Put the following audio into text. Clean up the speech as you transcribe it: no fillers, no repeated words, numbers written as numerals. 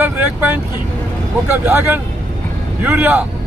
Rake point కి ఒక wagon urea.